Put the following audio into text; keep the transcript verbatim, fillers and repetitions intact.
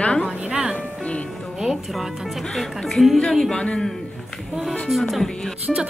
권이랑 예, 또 네, 들어왔던 책들까지. 또 굉장히 많은 와, 신간들이 진짜.